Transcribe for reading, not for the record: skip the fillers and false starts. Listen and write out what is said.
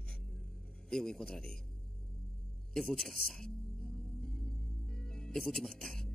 Eu o encontrarei. Eu vou te caçar. Eu vou te matar.